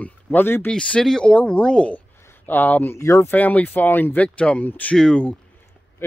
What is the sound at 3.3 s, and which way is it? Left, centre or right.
Speech, left.